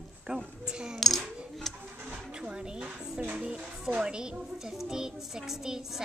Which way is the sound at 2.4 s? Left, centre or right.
Centre.